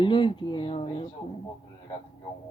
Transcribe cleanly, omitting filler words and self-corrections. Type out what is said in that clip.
월요일이에요, 여러분. 후보들 같은 경우.